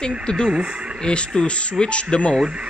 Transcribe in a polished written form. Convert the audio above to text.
Thing to do is to switch the mode.